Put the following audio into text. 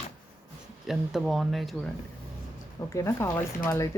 ఎంత బాగున్నాయి చూడండి. ఓకేనా? కావాల్సిన వాళ్ళైతే.